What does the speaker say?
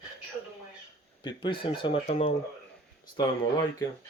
Що думаєш? Підписуємося на канал, ставимо лайки.